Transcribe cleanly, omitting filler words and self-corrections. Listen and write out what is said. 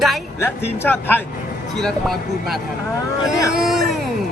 และทีมชาติไทย ธีราทรบุญมาทัน เนี่ย